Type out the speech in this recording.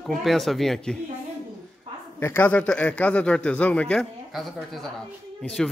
Compensa vir aqui. É casa do artesão, como é que é? Casa do Artesanato. Em Silveira.